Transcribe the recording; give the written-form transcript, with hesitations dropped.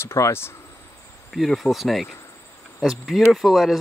Surprise. Beautiful snake. As beautiful as